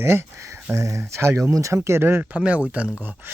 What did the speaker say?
잘 여문 참깨를 판매하고 있다는 거.